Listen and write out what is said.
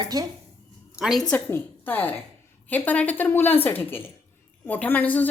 पराठे आणि चटणी तयार आहे. हे पराठे तर मुलांसाठी केले, मोठ्या माणसांसाठी.